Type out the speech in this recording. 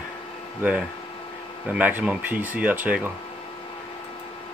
The maximum PC article.